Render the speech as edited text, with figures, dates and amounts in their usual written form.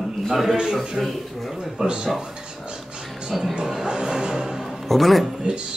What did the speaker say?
Not a big structure, but it's solid. It's not gonna go. Open it. It's